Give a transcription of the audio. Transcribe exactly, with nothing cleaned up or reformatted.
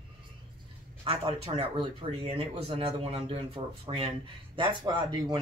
I thought it turned out really pretty, and it was another one I'm doing for a friend. That's what I do when